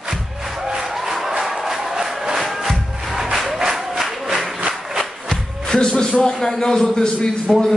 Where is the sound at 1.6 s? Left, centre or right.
Centre.